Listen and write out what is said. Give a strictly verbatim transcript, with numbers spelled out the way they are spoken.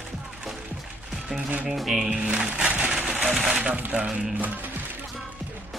叮叮叮叮，噔噔噔噔。